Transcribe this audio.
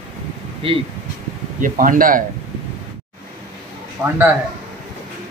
ठीक, ये पांडा है, पांडा है।